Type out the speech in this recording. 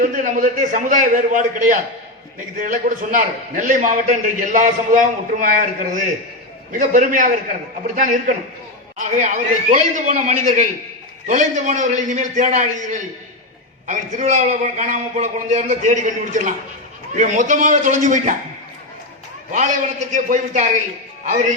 வந்து நமது சமுதாய வேறுபாடு கிடையாது. இன்னைக்கு இதில் கூட சொன்னார், நெல்லை மாவட்டம் இன்றைக்கு எல்லா சமுதாயமும் ஒற்றுமையாக இருக்கிறது, மிக பெருமையாக இருக்கிறது. அப்படித்தான் இருக்கணும். ஆகவே அவர்கள் தொலைந்து போன மனிதர்கள், தொலைந்து போனவர்கள் இனிமேல் தேடாதீர்கள். அவன் திருவிழாவில் காணாமல் போல குழந்தையா இருந்தால் தேடி கண்டுபிடிச்சிடலாம். இவன் மொத்தமாக தொலைஞ்சு போயிட்டான், பாலைவனத்திற்கே போய்விட்டார்கள். அவர்கள்.